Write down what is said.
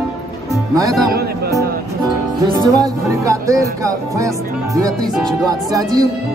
На этом фестиваль «Фрикаделька Фест 2021».